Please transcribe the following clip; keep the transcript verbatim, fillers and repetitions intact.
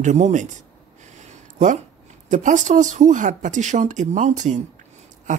The moment. Well, the pastors who had petitioned a mountain.